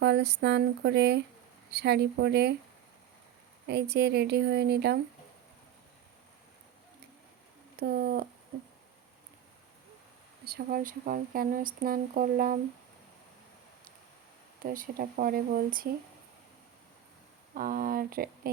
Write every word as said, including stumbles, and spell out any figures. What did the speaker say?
সকাল স্নান করে শাড়ি পরে এই যে রেডি হয়ে নিলাম। তো সকাল সকাল কেন স্নান করলাম তো সেটা পরে বলছি। আর।